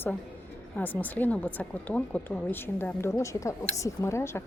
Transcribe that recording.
З мусліну, бо це котон, котон H&M дорожчий. Та у всіх мережах.